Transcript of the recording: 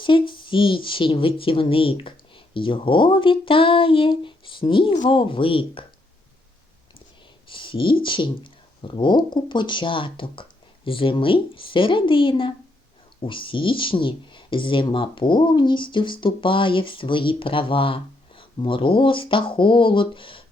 Січень витівник, його вітає сніговик. Січень року початок, зими середина. У січні зима повністю вступає в свої права. Мороз та холод.